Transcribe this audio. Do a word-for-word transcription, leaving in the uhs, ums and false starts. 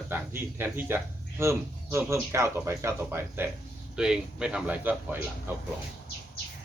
ต่างๆ ที่แทนที่จะเพิ่มเพิ่มเพิ่มก้าวต่อไปก้าวต่อไป แต่ตัวเองไม่ทำอะไรก็ถอยหลังเข้าคลอง